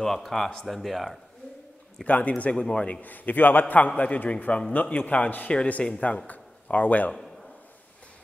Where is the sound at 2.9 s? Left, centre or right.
Left.